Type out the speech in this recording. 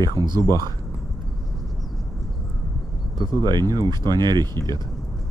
Орехом в зубах. То туда, я не думаю, что они орехи едят.